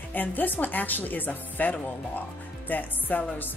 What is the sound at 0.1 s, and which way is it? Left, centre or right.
Speech, left.